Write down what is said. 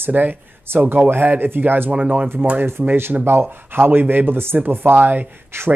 Today. So go ahead if you guys want to know more information about how we've been able to simplify trading.